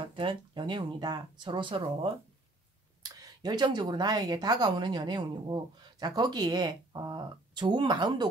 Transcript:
어떤 연애운이다. 서로서로 열정적으로 나에게 다가오는 연애운이고, 자, 거기에 좋은 마음도.